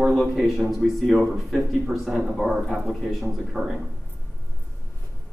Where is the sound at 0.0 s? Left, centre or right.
Centre.